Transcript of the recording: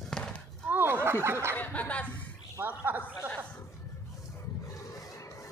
Oh! Patas. Patas. Patas.